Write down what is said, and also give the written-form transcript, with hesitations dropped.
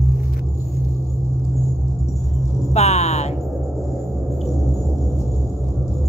5.